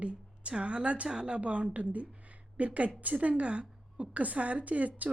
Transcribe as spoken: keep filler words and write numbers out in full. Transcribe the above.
చాలా చాలా బాగుంటుంది. మీరు ఖచ్చితంగా ఒక్కసారి చేసి.